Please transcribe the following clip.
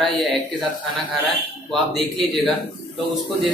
है या एग के साथ खाना खा रहा है, वो आप देख लीजिएगा। तो उसको।